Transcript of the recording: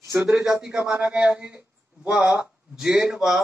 शूद्र जाति का माना गया है, वह जैन व